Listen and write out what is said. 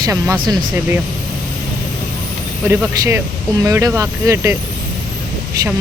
ഷമ്മാസും നുസൈബയും. ഒരു പക്ഷേ ഉമ്മയുടെ വാക്ക് കേട്ട്.